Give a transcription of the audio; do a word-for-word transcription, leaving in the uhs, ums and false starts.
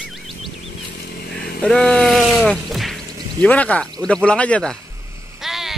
Aduh. Gimana, Kak? Udah pulang aja tah?